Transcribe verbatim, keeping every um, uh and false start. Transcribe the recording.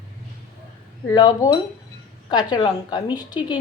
লবণ, কাঁচা লঙ্কা, মিষ্টি।